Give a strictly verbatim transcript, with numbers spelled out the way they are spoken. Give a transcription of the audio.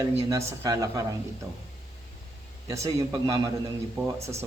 Nyo na sa kalakarang ito. Kasi yung pagmamarunong niyo po sa